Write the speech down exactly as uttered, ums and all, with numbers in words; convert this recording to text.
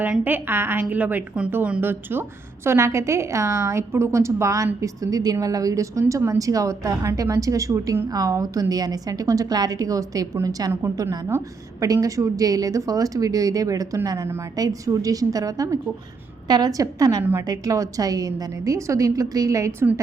అంటే ఆ యాంగిల్లో పెట్టుకుంటూ ఉండొచ్చు. సో నాకైతే ఇప్పుడు కొంచెం బాగా అనిపిస్తుంది. దీనివల్ల వీడియోస్ కొంచెం మంచిగా అవుతా, అంటే మంచిగా షూటింగ్ అవుతుంది అనేసి, అంటే కొంచెం క్లారిటీగా వస్తాయి ఇప్పుడు నుంచి అనుకుంటున్నాను. బట్ ఇంకా షూట్ చేయలేదు, ఫస్ట్ వీడియో ఇదే పెడుతున్నాను అనమాట. ఇది షూట్ చేసిన తర్వాత మీకు తర్వాత చెప్తాను అనమాట ఎట్లా వచ్చాయి ఏందనేది. సో దీంట్లో త్రీ లైట్స్ ఉంటాయి.